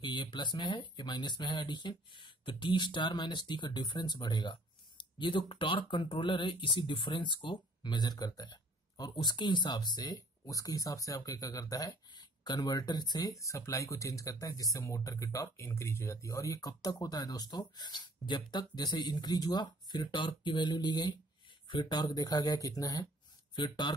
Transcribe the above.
ये प्लस में है, ये माइनस में है एडिशन, तो T star minus T का डिफरेंस बढ़ेगा। ये जो टॉर्क कंट्रोलर है इसी डिफरेंस को मेजर करता है और उसके हिसाब से आपका क्या करता है, कन्वर्टर से सप्लाई को चेंज करता है, जिससे मोटर की टॉर्क इंक्रीज हो जाती है। और ये कब तक होता है दोस्तों, जब तक जैसे इंक्रीज हुआ फिर टॉर्क की वैल्यू ली गई, फिर टॉर्क देखा गया कितना है, फिर टॉर्क।